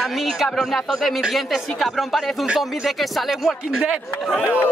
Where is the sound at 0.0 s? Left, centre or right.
Centre.